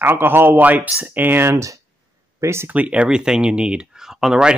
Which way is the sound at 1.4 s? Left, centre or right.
Right.